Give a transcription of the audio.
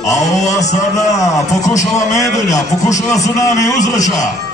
A ova sada pokušava Medulja, pokušava Tsunami, uzvraća.